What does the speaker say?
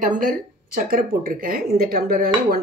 Tumbler சர்க்கரை போட்டிருக்கேன். இந்த டம்ளரால் 1.